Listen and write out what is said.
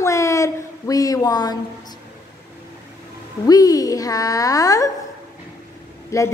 Somewhere we want. We have.